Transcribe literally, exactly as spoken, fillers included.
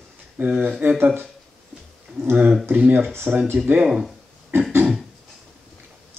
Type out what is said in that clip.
Этот пример с Рантидевом.